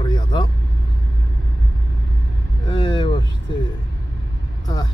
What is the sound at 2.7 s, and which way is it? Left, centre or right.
Speech, centre.